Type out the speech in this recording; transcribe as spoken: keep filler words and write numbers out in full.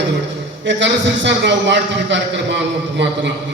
ಏ ಕರೆಸ್ರಿ ಸರ್, ನಾವು ಮಾಡ್ತೀವಿ ಕಾರ್ಯಕ್ರಮ ಅನ್ನುವಂಥ ಮಾತನ್ನ.